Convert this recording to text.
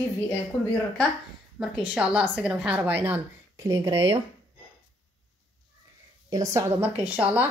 Computerka. Marka insha Allah isagana waxaan rabaa inaan clean gareeyo. Ila socdo marka insha Allah.